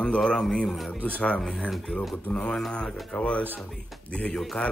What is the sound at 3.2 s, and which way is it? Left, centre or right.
Speech, left.